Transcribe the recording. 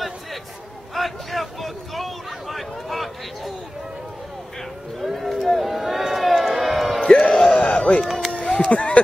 I can't put gold in my pocket. Yeah! Wait.